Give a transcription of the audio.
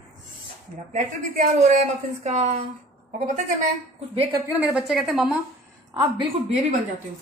मेरा प्लेटर भी तैयार हो रहा है मफिन्स का। आपको पता है जब मैं कुछ बेक करती हूँ ना, मेरे बच्चे कहते हैं मामा आप बिल्कुल बेबी बन जाते हो।